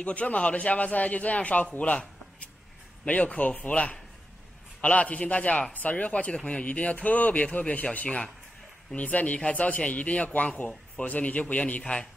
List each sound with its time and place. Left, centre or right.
0.0 s a man's voice: left